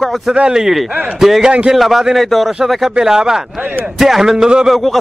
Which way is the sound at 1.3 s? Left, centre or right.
Centre.